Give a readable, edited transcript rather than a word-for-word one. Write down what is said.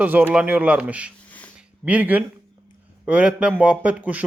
Zorlanıyorlarmış. Bir gün öğretmen muhabbet kuşu.